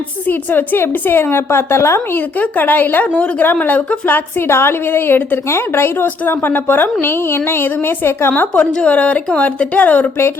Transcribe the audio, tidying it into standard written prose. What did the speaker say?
சீட்ஸை வச்சு எப்படி செய்யறங்க பார்த்தலாம். இதுக்கு கடாயில் 100 கிராம் அளவுக்கு ஃப்ளாக்ஸீட் ஆளி விதை எடுத்திருக்கேன். ட்ரை ரோஸ்ட் தான் பண்ண போகிறோம். நெய் எண்ணெய் எதுவுமே சேர்க்காம பொரிஞ்சு வர வரைக்கும் வறுத்துட்டு அதை ஒரு பிளேட்டில்.